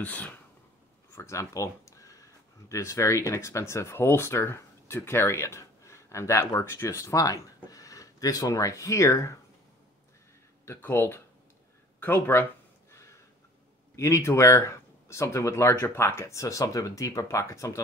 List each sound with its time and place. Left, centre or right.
0.0 s speech: left
1.1 s a sound: left
2.7 s speech: left
10.6 s speech: left
13.9 s speech: left